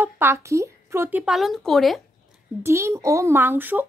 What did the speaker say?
পাখি প্রতিপালন করে ডিম ও মাংস।